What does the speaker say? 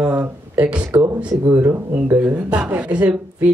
Ex ko, siguro. Kung ganun. Bakit? Kasi feel